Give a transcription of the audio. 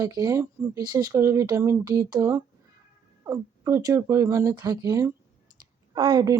থাকে, বিশেষ করে ভিটামিন ডি তো প্রচুর পরিমাণে থাকে। আয়োডিন।